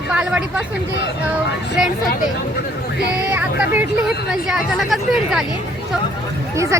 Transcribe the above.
बालवाडीपासून जे फ्रेंड्स होते ते आता भेटले, म्हणजे अचानकच भेट झाली. सो ही.